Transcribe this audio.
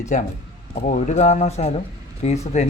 മതി. അപ്പോൾ ഒരു കാരണവശാലും പീസ്.